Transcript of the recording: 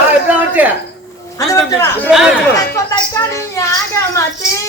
இப்படி வந்துச்சு. அது மட்டுமா? சொந்தக்கானியாக மாத்தி.